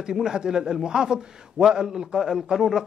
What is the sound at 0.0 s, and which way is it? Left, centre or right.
Speech, centre.